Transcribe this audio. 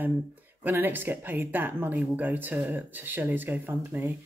When I next get paid, that money will go to Shelley's GoFundMe.